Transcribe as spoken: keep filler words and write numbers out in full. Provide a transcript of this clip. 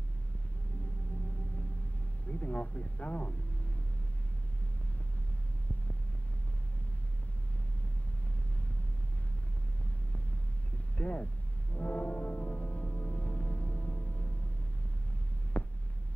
Breathing awfully sound. She's dead.